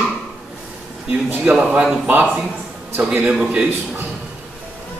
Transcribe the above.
E um dia ela vai no Mappin, se alguém lembra o que é isso?